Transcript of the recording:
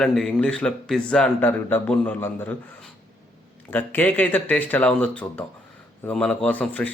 అండి, ఇంగ్లీష్లో పిజ్జా అంటారు డబ్బున్న వాళ్ళందరూ. ఇంకా కేక్ అయితే టేస్ట్ ఎలా ఉందో చూద్దాం. ఇక మన కోసం ఫ్రెష్.